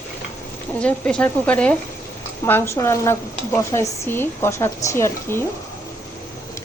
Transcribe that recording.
এই যে প্রেশার কুকারে মাংস রান্না বসাইছি, কষাচ্ছি আর কি।